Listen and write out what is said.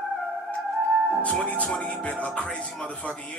2020 been a crazy motherfucking year.